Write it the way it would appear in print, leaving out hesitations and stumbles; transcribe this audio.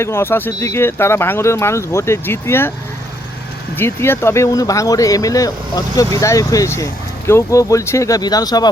নওশাদ সিদ্দিকী তারা ভাঙড়ের মানুষ ভোটে জিতিয়ে জিতিয়ে তবে উনি ভাঙড়ে এমএলএ অথচ বিধায়ক হয়েছে। কেউ কেউ বলছে বিধানসভা।